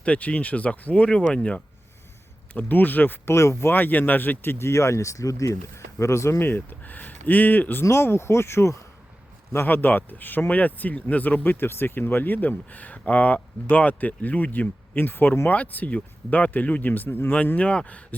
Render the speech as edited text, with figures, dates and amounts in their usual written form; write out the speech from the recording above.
Те чи інше захворювання дуже впливає на життєдіяльність людини. Ви розумієте? І знову хочу нагадати, що моя ціль не зробити всіх інвалідами, а дати людям інформацію, дати людям знання.